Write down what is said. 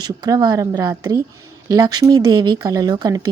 శుక్రవారం రాత్రి లక్ష్మీదేవి కలలో.